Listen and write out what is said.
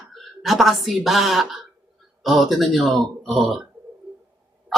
Napakasiba. Oh, tingnan nyo. Oh.